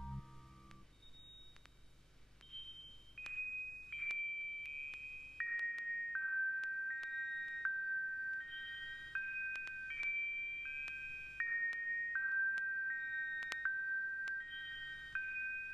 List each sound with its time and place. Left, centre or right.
2.5 s chime: centre